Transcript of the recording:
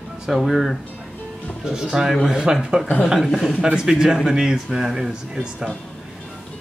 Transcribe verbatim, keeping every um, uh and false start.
So we were just trying with my book on how to speak Japanese, man. It is it's tough.